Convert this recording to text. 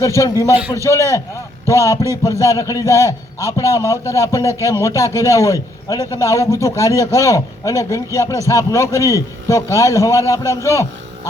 કરશો ને બીમાર પડશો ને તો આપણી પ્રજા રખડી જાય. આપણા માવતરે આપણને કેમ મોટા કર્યા હોય અને તમે આવું બધું કાર્ય કરો અને ગંદકી આપણે સાફ ન કરી તો કાલ સવારે આપણે આમ જો.